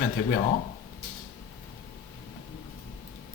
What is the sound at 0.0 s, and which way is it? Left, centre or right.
Speech, left.